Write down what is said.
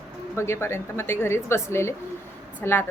बघेपर्यंत मग ते घरीच बसलेले. चला आता.